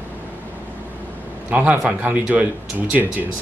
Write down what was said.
然后它的反抗力就会逐渐减少。